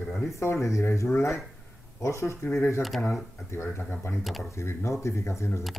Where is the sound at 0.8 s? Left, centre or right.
Left.